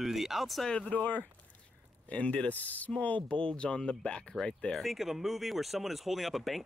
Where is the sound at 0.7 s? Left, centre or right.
Left.